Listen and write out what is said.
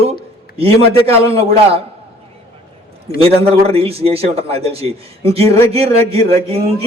ఈ మధ్య కాలంలో కూడా మీరందరూ కూడా రీల్స్ చేసే ఉంటారు నాకు తెలిసి. గిర్ర గిర్ర గిర్ర గింగి.